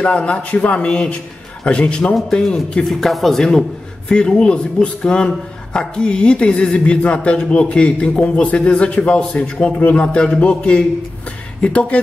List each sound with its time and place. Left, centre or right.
0.0 s a man's voice: centre